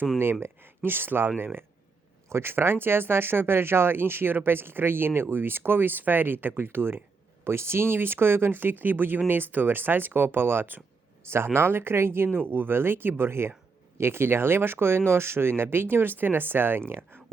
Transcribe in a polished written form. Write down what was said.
Сумними, ніж славними. Хоч Франція значно випереджала інші європейські країни у військовій сфері та культурі. Постійні військові конфлікти і будівництво Версальського палацу загнали країну у великі борги, які лягли важкою ношею на бідні верстви населення.